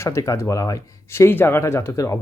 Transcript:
সাথে কাজ বলা হয়, সেই জায়গাটা জাতকের।